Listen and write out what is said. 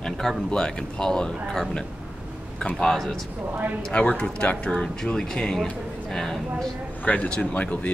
And carbon black and polycarbonate composites. I worked with Dr. Julie King and graduate student Michael V.